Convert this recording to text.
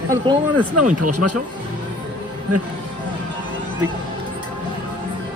まずこのままね、素直に倒しましょう。ね。で。